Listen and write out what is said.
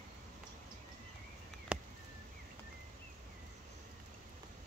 (no speech)